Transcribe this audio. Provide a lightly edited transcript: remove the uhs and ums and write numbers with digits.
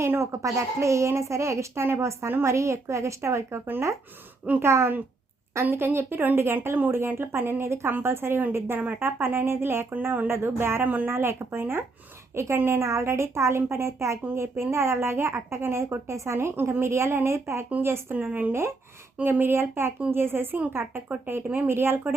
నేను ఒక 10 అట్లు ఏమైనా సరే ఎగస్ట్రానే పోస్తాను, మరీ ఎక్కువ ఎగస్ట్రా అయిపోకుండా. ఇంకా అందుకని చెప్పి 2 గంటలు 3 గంటలు పని అనేది కంపల్సరీ ఉండిద్ది అనమాట. పని అనేది లేకుండా ఉండదు, బేరం ఉన్నా లేకపోయినా. ఇక్కడ నేను ఆల్రెడీ తాలింపు అనేది ప్యాకింగ్ అయిపోయింది, అది అలాగే అట్టకు అనేది కొట్టేశాను. ఇంకా మిరియాలు అనేది ప్యాకింగ్ చేస్తున్నానండి. ఇంకా మిరియాలు ప్యాకింగ్ చేసేసి ఇంకా అట్టకు కొట్టేయటమే. మిరియాలు కూడా.